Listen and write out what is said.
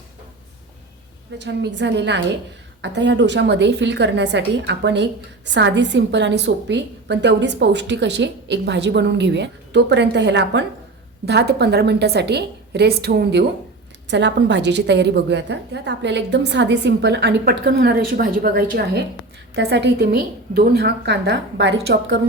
छान मिक्स झालेला आहे. आता ह्या डोशामध्ये फिल करण्यासाठी आपण एक साधी, सिंपल आणि सोपी पण तेवढीच पौष्टिक अशी एक भाजी बनवून घेऊया. तोपर्यंत ह्याला आपण 10 ते 15 मिनिटासाठी रेस्ट होऊन देऊ. चला, आपण भाजीची तयारी बघूया आता. त्यात आपल्याला एकदम साधी, सिंपल आणि पटकन होणारी अशी भाजी बघायची आहे. त्यासाठी इथे मी 2 हा कांदा बारीक चॉप करून.